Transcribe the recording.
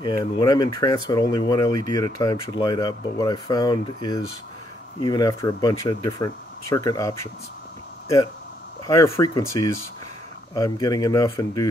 And when I'm in transmit, only one LED at a time should light up. But what I found is, even after a bunch of different circuit options, at higher frequencies, I'm getting enough